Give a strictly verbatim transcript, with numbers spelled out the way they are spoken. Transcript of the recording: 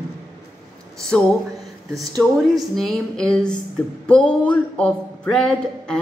So, the story's name is The Bowl of Bread.